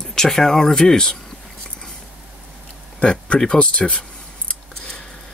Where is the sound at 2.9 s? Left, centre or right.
Left.